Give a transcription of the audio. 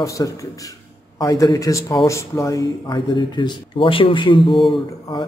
Of circuit. Either it is power supply, either it is washing machine board,